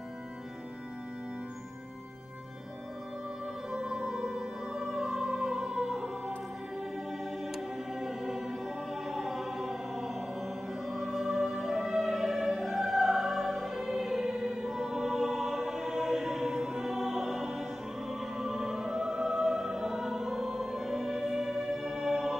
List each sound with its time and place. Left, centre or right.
3.7 s music: centre